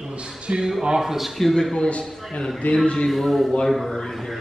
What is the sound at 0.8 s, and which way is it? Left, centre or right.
A man's voice, centre.